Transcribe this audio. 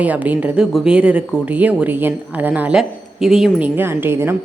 அப்படின்றது குபேரருக்குரிய ஒரு எண். அதனால் இதையும் நீங்கள் அன்றைய தினம்.